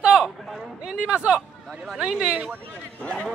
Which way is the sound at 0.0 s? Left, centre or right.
Right.